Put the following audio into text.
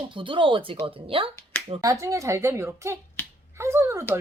부드러워지거든요. 나중에 잘 되면 이렇게 한 손으로.